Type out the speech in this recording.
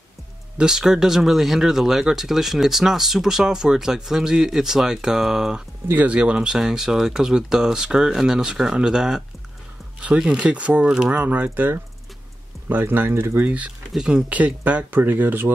The skirt doesn't really hinder the leg articulation. It's not super soft where it's like flimsy. It's like, you guys get what I'm saying. So it comes with the skirt and then a skirt under that. So you can kick forward around right there, like 90 degrees. You can kick back pretty good as well.